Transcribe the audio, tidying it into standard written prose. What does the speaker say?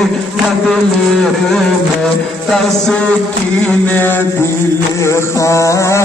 बदले में तस्कीन दिल।